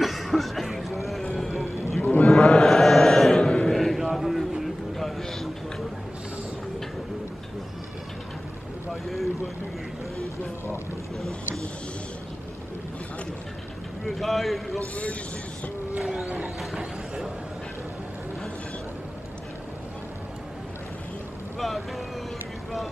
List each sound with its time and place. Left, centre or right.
0.0 s a sound: centre
2.0 s sheep: left
2.2 s chant: centre
4.0 s a sound: centre
14.0 s a man's voice: centre
16.0 s music: centre
21.5 s vehicle: centre